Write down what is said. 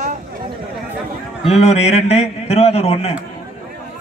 Vellore 2, Thiruvarur 1.